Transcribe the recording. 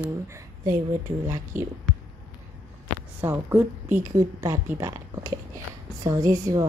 They will do like you. So good be good, bad be bad. Okay, so this is.